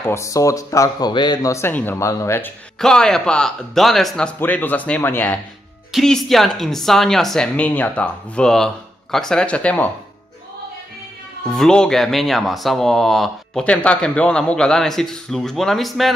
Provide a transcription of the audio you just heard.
Povsod, tako vedno, vse ni normalno več. Kaj je pa danes na sporedu za snemanje? Kristjan in Sanja se menjata v, kako se reče temu? Vloge menjamo, samo potem takem bi ona mogla danes iti v službo namesto mene.